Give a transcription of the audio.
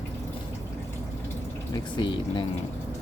เลข4 1